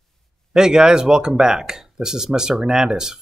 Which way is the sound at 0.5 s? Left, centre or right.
Centre.